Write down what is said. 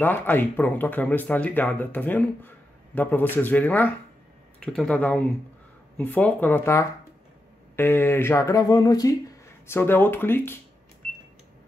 Aí, pronto, a câmera está ligada, tá vendo? Dá pra vocês verem lá? Deixa eu tentar dar um foco, ela tá já gravando aqui. Se eu der outro clique,